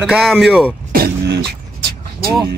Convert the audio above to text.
Cambio.